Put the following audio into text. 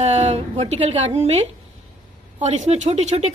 Vertical garden में। और इसमें छोटे छोटे